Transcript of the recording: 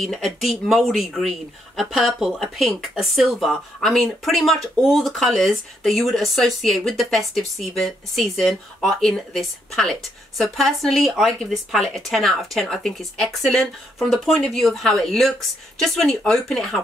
A deep mouldy green, a purple, a pink, a silver. I mean, pretty much all the colours that you would associate with the festive season are in this palette. So personally, I give this palette a 10 out of 10. I think it's excellent from the point of view of how it looks, just when you open it, how